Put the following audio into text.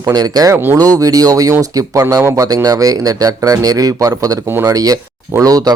பண்ணியிருக்கேன். முழு வீடியோவையும் ஸ்கிப் பண்ணாமல் பார்த்தீங்கன்னாவே இந்த டிராக்டரை நேரில் பார்ப்பதற்கு முன்னாடியே முழு.